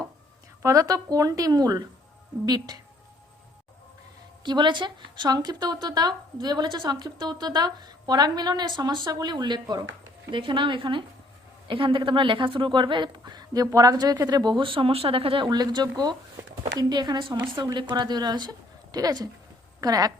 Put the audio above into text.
প্রদত্ত কোনটি মূল? বিট। কি বলেছে? সংক্ষিপ্ত উত্তর দাও। দুয়ে বলেছে সংক্ষিপ্ত উত্তর দাও। পরাগমিলনের সমস্যাগুলি উল্লেখ করো। দেখে নাও এখানে, এখান থেকে তোমরা লেখা শুরু করবে যে পরাগযোগের ক্ষেত্রে বহু সমস্যা দেখা যায়, উল্লেখযোগ্য তিনটি এখানে সমস্যা উল্লেখ করা দেওয়া রয়েছে, ঠিক আছে? এখানে এক।